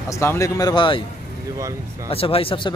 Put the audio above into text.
अस्सलाम वालेकुम मेरे भाई। जी वालेकुम। अच्छा भाई, सबसे।